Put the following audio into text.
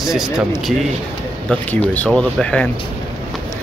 Systemkii dadkii way soo wada baxeen.